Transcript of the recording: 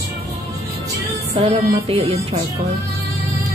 Para lang matuyo yung charcoal.